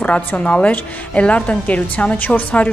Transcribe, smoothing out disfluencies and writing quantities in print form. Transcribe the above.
Ռացիոնալ էր Էլարդ ընկերությանը 400